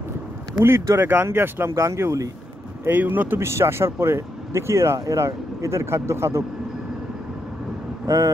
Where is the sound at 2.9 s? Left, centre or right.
Right.